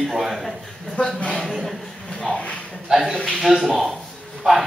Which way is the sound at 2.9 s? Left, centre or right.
Centre.